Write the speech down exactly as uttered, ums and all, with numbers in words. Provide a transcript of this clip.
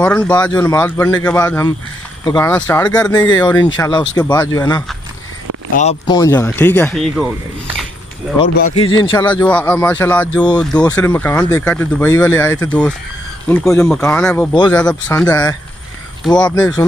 फ़ौरन बाद जो नमाज़ पढ़ने के बाद हम पकाना स्टार्ट कर देंगे और इंशाल्लाह उसके बाद जो है ना आप पहुंच जाना, ठीक है? ठीक हो गया। और बाकी जी इंशाल्लाह जो माशाल्लाह आज जो दोस्त ने मकान देखा, जो दुबई वाले आए थे दोस्त, उनको जो मकान है वो बहुत ज़्यादा पसंद आया है, वो आपने सुना।